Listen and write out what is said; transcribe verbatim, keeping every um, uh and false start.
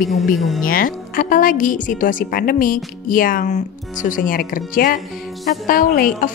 Bingung-bingungnya, apalagi situasi pandemik yang susah nyari kerja atau layoff.